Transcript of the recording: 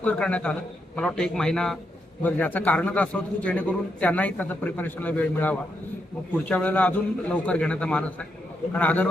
लवकर करण्यात आलं. मला वाटतं एक महिनाभर, ज्याचं कारणच असं होतं की जेणेकरून त्यांनाही त्याचा प्रिपरेशनला वेळ मिळावा. मग पुढच्या वेळेला अजून लवकर घेण्याचा मानस आहे, कारण.